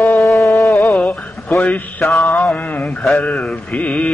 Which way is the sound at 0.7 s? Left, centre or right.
Left.